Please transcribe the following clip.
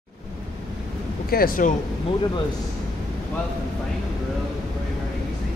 Okay, so Motiva's 12th and final drill, very, very easy.